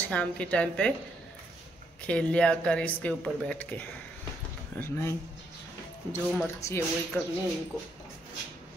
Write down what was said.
शाम के टाइम पे खेल लिया कर इसके ऊपर बैठ के, पर नहीं, जो मर्जी है वही करनी है इनको।